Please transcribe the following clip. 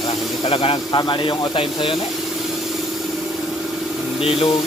Hindi talaga nagkamali yung Otime sa'yo, eh. Hindi lugi.